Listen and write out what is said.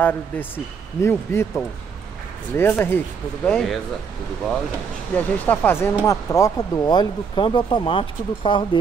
Desse New Beetle. Beleza, Rick? Tudo bem? Beleza, tudo bom, gente? E a gente está fazendo uma troca do óleo do câmbio automático do carro dele.